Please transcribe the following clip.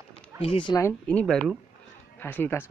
Di sisi lain ini baru fasilitas.